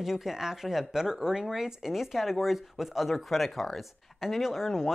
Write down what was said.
You can actually have better earning rates in these categories with other credit cards. And then you'll earn